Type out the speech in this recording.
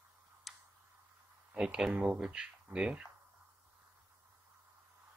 I can move it there.